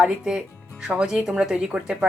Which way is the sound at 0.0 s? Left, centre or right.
Centre.